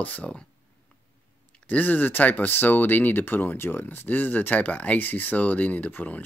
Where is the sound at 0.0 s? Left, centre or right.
Centre.